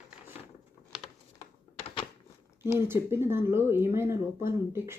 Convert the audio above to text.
నేను చెప్పిన దానిలో ఏమైనా లోపాలు ఉంటే.